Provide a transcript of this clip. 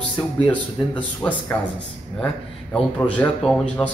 Seu berço, dentro das suas casas, né? É um projeto onde nós